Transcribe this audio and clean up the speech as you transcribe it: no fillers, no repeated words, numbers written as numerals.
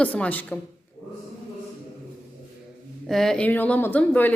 Burası mı aşkım? Emin olamadım. Böyle.